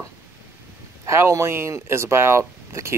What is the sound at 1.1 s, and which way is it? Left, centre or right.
Speech, right.